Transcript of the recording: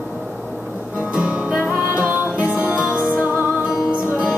That all his love songs were.